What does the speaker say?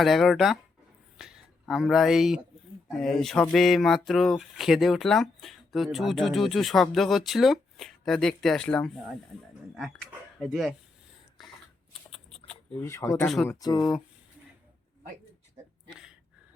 11:30। আমরা এই সবে মাত্র খেদে উঠলাম, তো চু চু চু চু শব্দ করছিল, তা দেখতে আসলাম। কত সত্য।